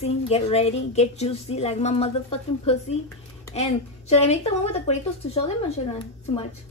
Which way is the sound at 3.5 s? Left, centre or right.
Centre.